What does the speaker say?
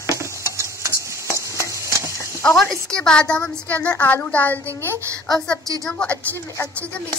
और इसके बाद हम इसके अंदर आलू डाल देंगे और सब चीज़ों को अच्छे से मिक्स।